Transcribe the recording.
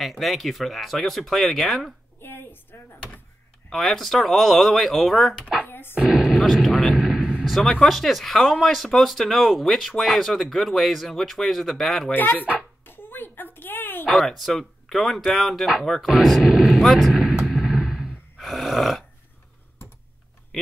Thank you for that. So I guess we play it again? Yeah, you start over. Oh, I have to start all the way over? Yes. Gosh darn it. So my question is, how am I supposed to know which ways are the good ways and which ways are the bad ways? That's the point of the game. All right, so going down didn't work last... What? You